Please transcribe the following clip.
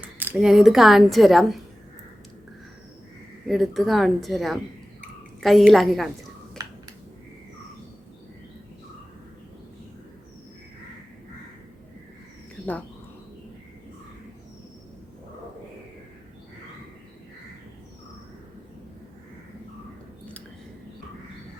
അപ്പം ഞാനിത് കാണിച്ചു തരാം, എടുത്ത് കാണിച്ചു തരാം, കയ്യിലാക്കി കാണിച്ചു തരാം. കണ്ടോ?